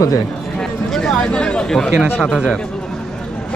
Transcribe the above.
ও কেনা 7,000।